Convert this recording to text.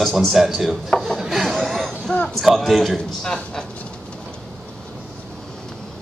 This one's sad too. It's called Daydreams.